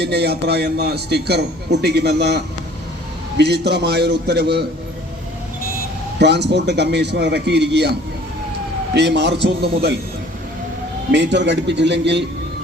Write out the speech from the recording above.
യാത്ര എന്ന സ്റ്റിക്കർ ഒട്ടിക്കുമെന്ന വിചിത്രമായൊരു ഉത്തരവ് ട്രാൻസ്പോർട്ട് കമ്മീഷണർ ഇറക്കിയിരിക്കുകയാണ്. ഈ മാർച്ച് 1 മുതൽ മീറ്റർ ഘടിപ്പിച്ചില്ലെങ്കിൽ